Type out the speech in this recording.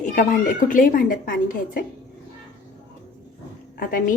एका भांड्यात, कुठल्याही भांड्यात पाणी घ्यायचं आहे. आता मी